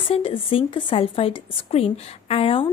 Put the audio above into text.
Zinc sulfide screen around.